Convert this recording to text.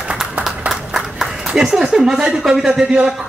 यस्तो यस्तो नचाहिँदो कविता त्यति बेला।